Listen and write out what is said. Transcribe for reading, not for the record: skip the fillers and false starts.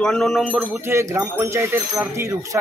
54 নম্বর বুথে গ্রাম পঞ্চায়েতের প্রার্থী রুকসার।